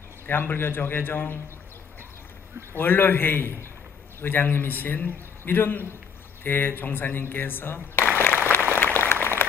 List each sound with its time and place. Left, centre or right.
0.3 s a man's voice: left
2.7 s a man's voice: left
8.7 s applause: left